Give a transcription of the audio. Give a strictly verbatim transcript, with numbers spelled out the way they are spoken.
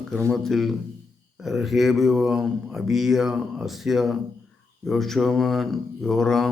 ക്രമത്തിൽ റെഹോബെയാം, അബീയാ, അസ്യാ, യോശോമാൻ, യോറാം.